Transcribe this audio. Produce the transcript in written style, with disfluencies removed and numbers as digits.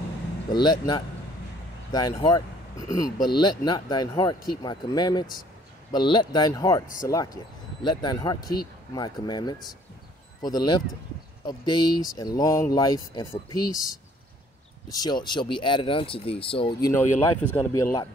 But let not thine heart, but let not thine heart keep my commandments. But let thine heart, Salakia, let thine heart keep my commandments, for the length of days and long life and for peace shall be added unto thee. So, you know, your life is going to be a lot